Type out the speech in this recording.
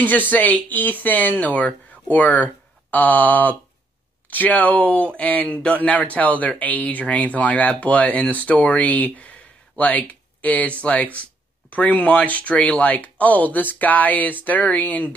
Just say Ethan or Joe, and don't never tell their age or anything like that. But in the story, like, it's like pretty much straight like, oh, this guy is 30 and